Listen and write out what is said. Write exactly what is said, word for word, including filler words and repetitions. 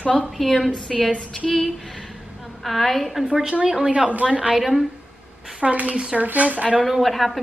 twelve P M C S T. Um, I unfortunately only got one item from the Surface. I don't know what happened.